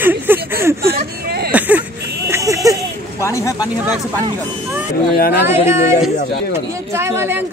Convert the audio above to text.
पानी है, पानी है, बैग से पानी निकालो। जाना तो बड़ी ले जाइए। ये चाय वाले।